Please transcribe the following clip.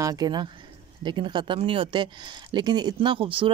के ना, लेकिन ख़त्म नहीं होते। लेकिन इतना खूबसूरत।